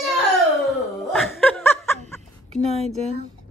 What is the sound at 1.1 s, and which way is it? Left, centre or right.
Snicker, centre.